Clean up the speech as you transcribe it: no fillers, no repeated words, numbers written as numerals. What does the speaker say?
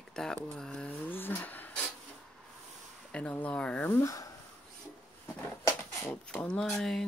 That was an alarm. Old phone line.